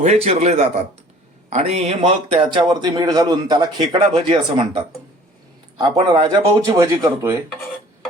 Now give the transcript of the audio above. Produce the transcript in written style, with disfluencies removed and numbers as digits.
उभे चिरले जातात आणि मग त्याच्यावरती मीठ घालून त्याला खेकडा भजी असं म्हणतात. आपण राजाभाऊची भजी करतोय.